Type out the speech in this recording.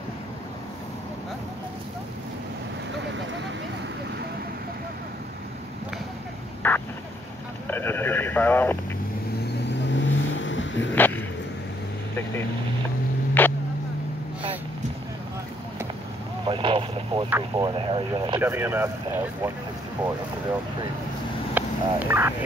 Engine 2 Philo. 16. Myself in the 434 in the Harry unit. WMS. At 164 Intervale Street.